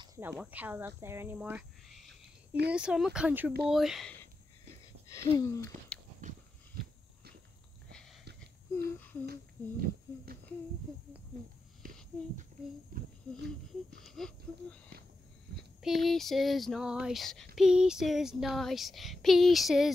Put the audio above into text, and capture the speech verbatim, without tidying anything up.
No more cows out there anymore. Yes, I'm a country boy. Peace is nice. Peace is nice. Peace is.